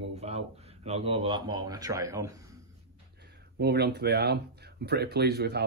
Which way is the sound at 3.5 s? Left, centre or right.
Right.